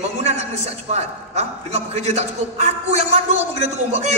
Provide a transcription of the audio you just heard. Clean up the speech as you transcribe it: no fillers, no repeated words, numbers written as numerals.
Bangunan nak kena siap cepat. Ha? Dengan pekerja tak cukup, aku yang mandor pun kena turun buat kerja.